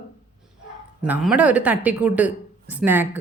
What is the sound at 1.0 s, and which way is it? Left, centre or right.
Speech, centre.